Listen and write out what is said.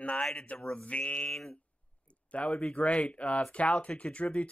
Night at the Ravine. That would be great. If Cal could contribute.